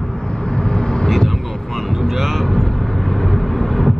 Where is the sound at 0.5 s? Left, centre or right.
Left.